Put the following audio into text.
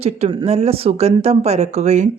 ചുറ്റും നല്ല സുഗന്ധം പരക്കുകയും.